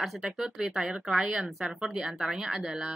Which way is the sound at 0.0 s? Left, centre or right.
Centre.